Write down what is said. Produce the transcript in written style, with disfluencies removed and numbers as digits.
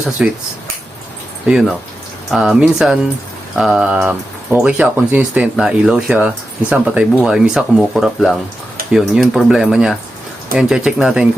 Sa switch. Ayun o. Minsan, okay siya, consistent, na ilaw siya. Minsan patay buhay, minsan kumukurap lang. Yun problema niya. And check natin.